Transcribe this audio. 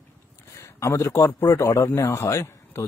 আমাদের corporate order নেওয়া হয়। তো।